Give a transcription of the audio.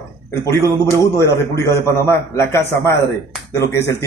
El polígono número 1 de la República de Panamá, la casa madre de lo que es el